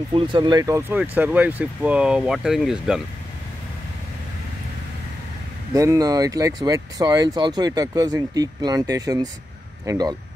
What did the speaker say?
Full sunlight also it survives if watering is done. Then it likes wet soils. Also it occurs in teak plantations and all.